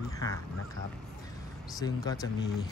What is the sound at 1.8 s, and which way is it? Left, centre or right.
Speech, centre.